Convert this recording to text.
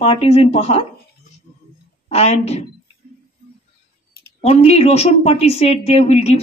Parties in Pahar, and only Roshan Party said they will give